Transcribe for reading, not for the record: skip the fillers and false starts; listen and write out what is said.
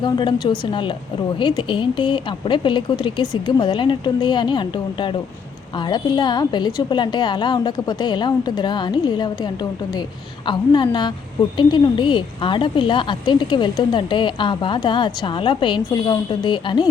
ఉండడం చూసిన రోహిత్ ఏంటి అప్పుడే పెళ్లి కూతురికి సిగ్గు మొదలైనట్టుంది అని అంటూ ఉంటాడు. ఆడపిల్ల పెళ్లి చూపులంటే అలా ఉండకపోతే ఎలా ఉంటుందిరా అని లీలావతి అంటూ ఉంటుంది. అవును నాన్న, పుట్టింటి నుండి ఆడపిల్ల అత్తింటికి వెళ్తుందంటే ఆ బాధ చాలా పెయిన్ఫుల్గా ఉంటుంది అని.